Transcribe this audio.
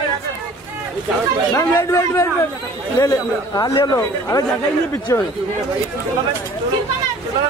Ma'am wait wait wait wait, ले ले, हाँ ले लो। अरे जगह ही नहीं पीछे।